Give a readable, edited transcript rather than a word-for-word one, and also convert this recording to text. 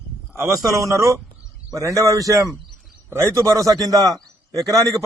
అవస్థలో ఉన్నారు. మరి రెండవ విషయం, రైతు భరోసా కింద ఎకరానికి